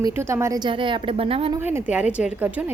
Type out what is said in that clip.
મીઠું તમારે જ્યારે આપણે બનાવવાનું હોય ને ત્યારે જ એડ કરજો ને.